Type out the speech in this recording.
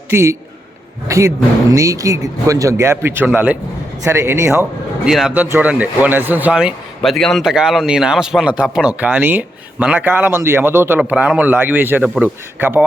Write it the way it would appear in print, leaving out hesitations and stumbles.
భక్తికి నీకి కొంచెం గ్యాప్ ఇచ్చి ఉండాలి. సరే, ఎనీహౌ దీని అర్థం చూడండి. ఓ నరసింహస్వామి, బతికినంతకాలం నీ నామస్మరణ తప్పను, కానీ మనకాలమందు యమదూతలు ప్రాణములు లాగివేసేటప్పుడు.